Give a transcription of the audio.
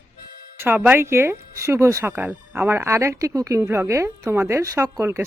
সবাইকে শুভ সকাল। আমার আর একটি কুকিং ভ্লগে তোমাদের সকলকে।